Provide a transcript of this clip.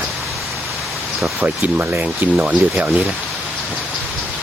ก็คอยกินแมลงกินหนอนอยู่แถวนี้แหละ